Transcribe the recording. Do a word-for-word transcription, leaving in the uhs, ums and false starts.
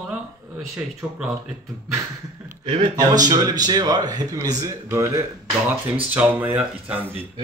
Sonra şey çok rahat ettim. Evet. Yani Ama şöyle bir şey var. Hepimizi böyle daha temiz çalmaya iten bir.